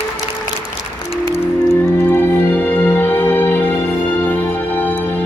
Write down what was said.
(no speech)